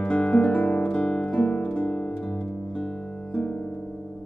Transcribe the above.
(no speech)